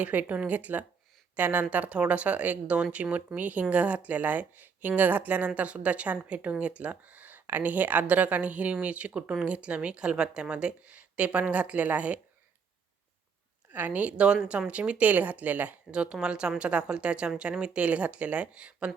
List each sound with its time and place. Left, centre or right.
0.0 s speech: right
1.7 s speech: right
13.7 s speech: right
15.9 s speech: centre